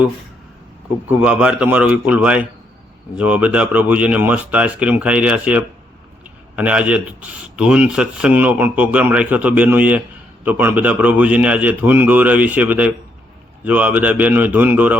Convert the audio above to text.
ખૂબ ખૂબ આભાર તમારો વિપુલભાઈ. જો બધા પ્રભુજીને મસ્ત આઈસ્ક્રીમ ખાઈ રહ્યા છે. અને આજે ધૂન સત્સંગનો પણ પ્રોગ્રામ રાખ્યો હતો બેનુએ, તો પણ બધા પ્રભુજીને આજે ધૂન ગૌરવી છે બધા. જો આ બધા બહેનોએ ધૂન ગૌરવ.